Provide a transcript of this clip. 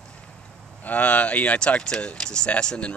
I talked to Sasson and